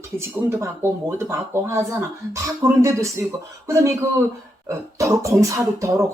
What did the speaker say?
퇴직금도 받고 뭐도 받고 하잖아. 다 그런 데도 쓰이고 그다음에 그 도로 공사로 도로.